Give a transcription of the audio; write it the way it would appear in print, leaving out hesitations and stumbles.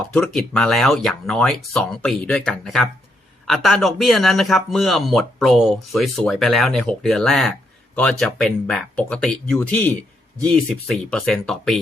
ธุรกิจมาแล้วอย่างน้อย 2 ปีด้วยกันนะครับ อัตราดอกเบี้ยนั้นนะครับเมื่อหมดโปรสวยๆไปแล้วใน 6 เดือนแรก ก็จะเป็นแบบปกติอยู่ที่ 24%ต่อปี